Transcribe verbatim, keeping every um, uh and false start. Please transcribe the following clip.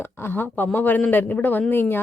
ആഹാ, അപ്പം അമ്മ പറയുന്നുണ്ടായിരുന്നു ഇവിടെ വന്നു കഴിഞ്ഞാൽ.